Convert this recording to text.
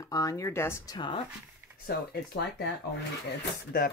On your desktop. So it's like that, only it's the